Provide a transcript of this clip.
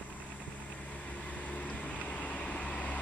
(no speech)